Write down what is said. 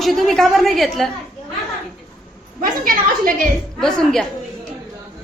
मावशी, तुम्ही का बरं नाही घेतलं? बसून घ्या ना मावशी लगेच. बसून घ्या.